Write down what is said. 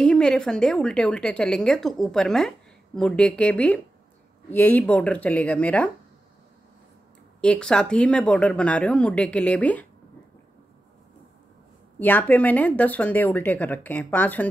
यही मेरे फंदे उल्टे उल्टे चलेंगे तो ऊपर में मुड्डे के भी यही बॉर्डर चलेगा मेरा। एक साथ ही मैं बॉर्डर बना रही हूँ मुड्डे के लिए भी। यहाँ पे मैंने 10 फंदे उल्टे कर रखे हैं, 5 फंदे।